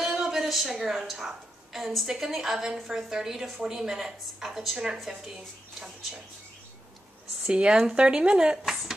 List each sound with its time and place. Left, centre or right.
0.1 s a woman's voice: centre
7.4 s speech: centre